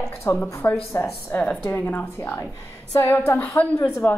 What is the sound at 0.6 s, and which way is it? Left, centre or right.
Speech, left.